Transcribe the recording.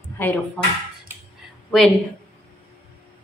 Hierophant. When?